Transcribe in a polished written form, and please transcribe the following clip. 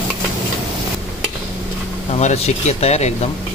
हमारे सिक्के तैयार एकदम।